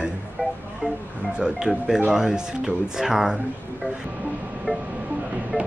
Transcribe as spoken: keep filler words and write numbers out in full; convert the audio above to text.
咁就準備落去食早餐。